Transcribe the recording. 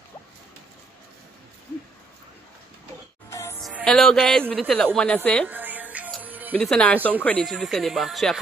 Hello guys, mi did tell that woman I seh mi did send her some credit, she did send it back. She a